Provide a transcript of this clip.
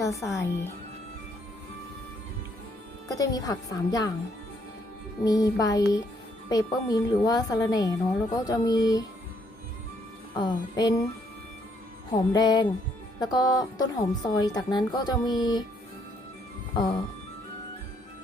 จะใส่ ก็จะมีผัก 3 อย่าง มีใบ เปปเปอร์มินต์หรือว่าสะระแหน่เนาะ แล้วก็จะมี เป็น หอมแดง แล้วก็ต้นหอมซอย จากนั้นก็จะมี